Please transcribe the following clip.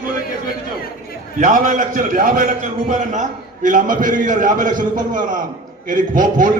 Case పెట్టించావు. 50 లక్షల రూపాయలన్నా వీళ్ళ అమ్మ పేరు మీద 50 లక్షల రూపాయలు. ఇది.